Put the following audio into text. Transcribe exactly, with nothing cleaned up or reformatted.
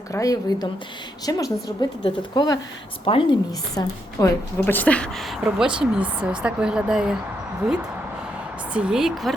Краєвидом. Ще можна зробити додаткове спальне місце. Ой, вибачте, робоче місце. Ось так виглядає вид з цієї квартири.